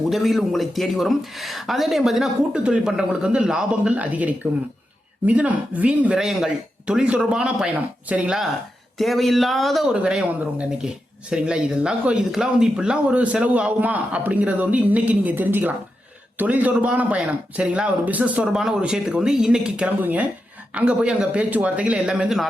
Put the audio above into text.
உதவிகள் உங்களை தேடி வரும். அதே டைம் பார்த்தீங்கன்னா கூட்டு தொழில் பண்றவங்களுக்கு வந்து லாபங்கள் அதிகரிக்கும். மிதுனம், வீண் விரயங்கள், தொழில் தொடர்பான பயணம், சரிங்களா? தேவையில்லாத ஒரு விரயம் வந்துருங்க இன்னைக்கு, சரிங்களா? இதுக்கெல்லாம் வந்து இப்படிலாம் ஒரு செலவு ஆகுமா அப்படிங்கிறது வந்து இன்னைக்கு நீங்க தெரிஞ்சுக்கலாம். தொழில் தொடர்பான பயணம், சரிங்களா? ஒரு பிசினஸ் தொடர்பான ஒரு விஷயத்துக்கு வந்து இன்னைக்கு கிளம்புவீங்க. அங்கே போய் அங்கே பேச்சுவார்த்தைகள் எல்லாமே வந்து.